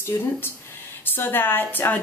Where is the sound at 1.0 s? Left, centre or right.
Left.